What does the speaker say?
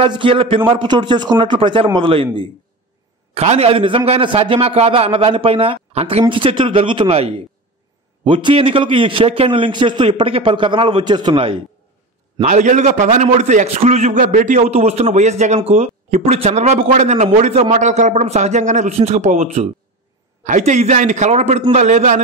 రాజకీయాల్లో పెనుమార్పు చోటు చేసుకున్నట్లు ప్రచారం మొదలైంది. కానీ అది నిజంగానే సాధ్యమా కాదా అన్నదానిపైన అంతకుమించి చర్చలు జరుగుతున్నాయి. వచ్చే ఎన్నికలకు ఈ షేక్ హ్యాండ్ లింక్ చేస్తూ ఇప్పటికే పలు కథనాలు వచ్చేస్తున్నాయి. 4 ఏళ్లుగా ప్రధాని మోడీతో ఎక్స్క్లూజివ్ గా భేటీ అవుతూ వస్తున్న వైఎస్ జగన్ కు ఇప్పుడు చంద్రబాబు కూడా నిన్న మోడీతో మాటలు కలపడం సహజంగానే రుచించకపోవచ్చు. అయితే ఇది ఆయన కలవరపెడుతుందా లేదా?